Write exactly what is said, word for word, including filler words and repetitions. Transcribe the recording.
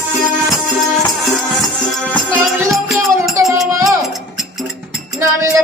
నా మీద ప్రేమలుంటే మామా, నా మీద.